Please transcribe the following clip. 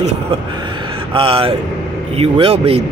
You will be